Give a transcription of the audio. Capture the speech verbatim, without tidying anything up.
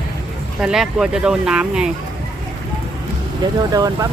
ตอนแรกกลัวจะโดนน้ำไง เดี๋ยวโดนปั๊บ